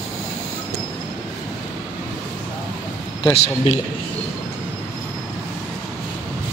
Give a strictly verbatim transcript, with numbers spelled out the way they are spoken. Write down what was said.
Tes mobil.